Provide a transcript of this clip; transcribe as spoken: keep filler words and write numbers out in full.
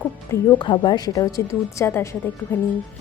খুব প্রিয় খাবার, সেটা হচ্ছে দুধ চা, তার সাথে একটুখানি।